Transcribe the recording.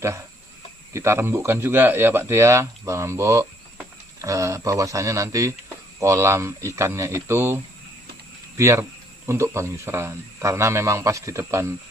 Udah kita rembukkan juga ya Pak Dea, Bang Ambo, bahwasanya nanti kolam ikannya itu biar untuk Bang Yusran, karena memang pas di depan